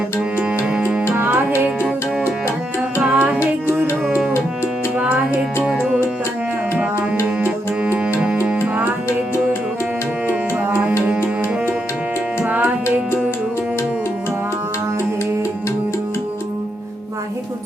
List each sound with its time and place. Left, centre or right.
1.1 s music: right
4.9 s music: right
8.4 s music: right
9.0 s music: left
10.2 s music: right
11.0 s tabla: right
12.4 s music: right